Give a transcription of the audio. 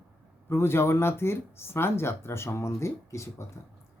প্রভু জগন্নাথের স্নান যাত্রা সম্বন্ধে কিছু কথা।